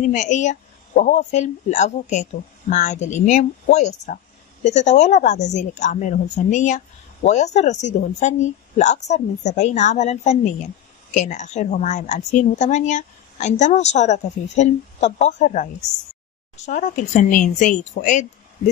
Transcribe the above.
السينمائية وهو فيلم الأفوكاتو مع عادل إمام ويسرا، لتتوالى بعد ذلك أعماله الفنية ويصل رصيده الفني لأكثر من 70 عملا فنيا، كان آخرهم عام 2008 عندما شارك في فيلم طباخ الريس. شارك الفنان زايد فؤاد.